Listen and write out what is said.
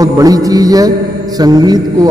बड़ी चीज़ है। संगीत को।